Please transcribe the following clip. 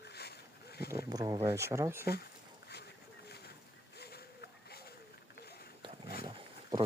Доброго вечора всім. Так, надо.